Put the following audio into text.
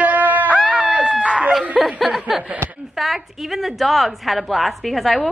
Yes! In fact, even the dogs had a blast because I woke